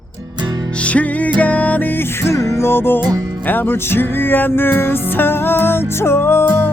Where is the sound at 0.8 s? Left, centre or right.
Centre.